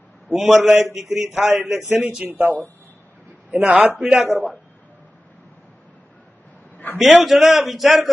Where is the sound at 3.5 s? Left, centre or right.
Right.